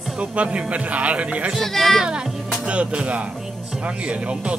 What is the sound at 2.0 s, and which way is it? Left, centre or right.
Speech, centre.